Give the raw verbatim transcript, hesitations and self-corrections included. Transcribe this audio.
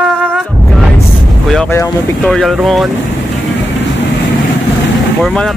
What's up guys? Kuya kaya mo pictorial ron. Formal na.